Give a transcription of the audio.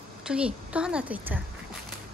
저기 또 하나 더 있잖아.